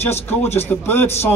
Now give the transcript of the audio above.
Just gorgeous, the bird song.